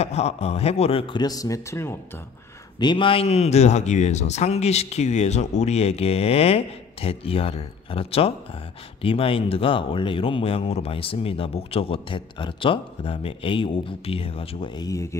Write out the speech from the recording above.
해골을 그렸음에 틀림없다. Remind 하기 위해서, 상기시키기 위해서 우리에게 that 이하를. 알았죠? 아, remind가 원래 이런 모양으로 많이 씁니다. 목적어 that, 알았죠? 그 다음에 A of B 해가지고 A에게.